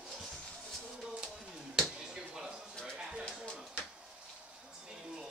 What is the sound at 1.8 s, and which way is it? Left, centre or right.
Finger snapping, centre.